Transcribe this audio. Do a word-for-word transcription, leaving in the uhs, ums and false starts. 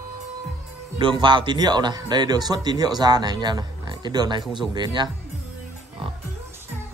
Đường vào tín hiệu này, đây đường xuất tín hiệu ra này anh em này. Đấy, cái đường này không dùng đến nhá. Đó.